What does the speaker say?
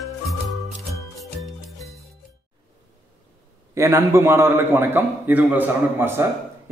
என் அன்பு மாணவர்களுக்கு வணக்கம். இது உங்கள் சரவணகுமார் சார்.